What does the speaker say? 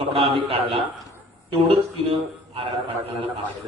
कपडा आम्ही काढला, तेवढंच तिनं आर. आर. पाटलांना पाहिलं.